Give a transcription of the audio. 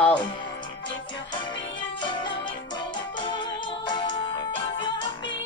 If you're happy and you know it, roll a ball. If you're happy.